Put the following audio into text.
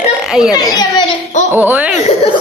अरे ओए।